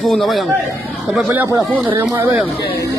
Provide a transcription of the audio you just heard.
Funda, vean. Estamos peleando por la funda, Río Mar, vean.